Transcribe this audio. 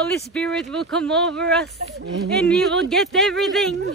Holy Spirit will come over us and we will get everything.